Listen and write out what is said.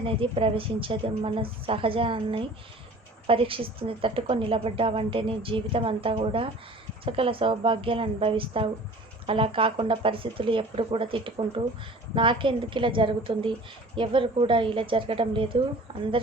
అనేది ప్రవేశించదు. మన సహజాన్ని పరీక్షిస్తుంది. తట్టుకొని నిలబడ్డావంటే నీ జీవితం అంతా కూడా సకల సౌభాగ్యాలు అనుభవిస్తావు. అలా కాకుండా పరిస్థితులు ఎప్పుడు కూడా తిట్టుకుంటూ నాకెందుకు ఇలా జరుగుతుంది, ఎవరు కూడా ఇలా జరగడం లేదు, అందరు.